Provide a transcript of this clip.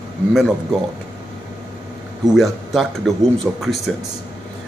Men of God. He will attack the homes of Christians.